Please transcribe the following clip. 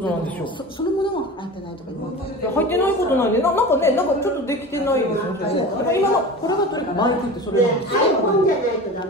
なんでしょう。そのものが入ってないとか言われた。いや、入ってないことないね。なんかね、なんかちょっとできてないですよね。やっぱ今のこれがとにかくマイクってそれなんですよ。 iPhone じゃないとダメ。